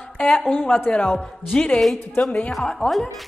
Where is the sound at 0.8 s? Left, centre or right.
Left.